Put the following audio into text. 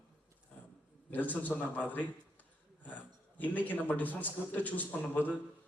Nelson சொன்ன மாதிரி இன்னைக்கு நம்ம டிஃப்ரெண்ட் ஸ்கிரிப்டை சூஸ் பண்ணும்போது.